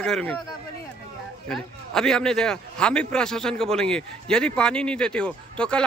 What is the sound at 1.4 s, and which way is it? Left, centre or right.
A man's voice, centre.